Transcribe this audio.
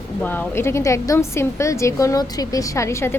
Wow, এটা কিন্তু একদম সিম্পল, যে কোনো থ্রি পিস শাড়ির সাথে।